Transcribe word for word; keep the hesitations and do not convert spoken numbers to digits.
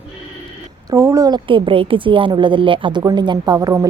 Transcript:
റൂളുകളൊക്കെ break ചെയ്യാനുള്ളതല്ലേ, അതുകൊണ്ട് ഞാൻ power റൂമിൽ.